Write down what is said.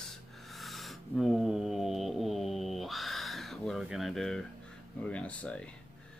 Ooh, what are we going to do? What are we going to say?